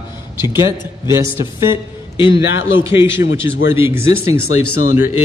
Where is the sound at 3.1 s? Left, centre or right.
Left.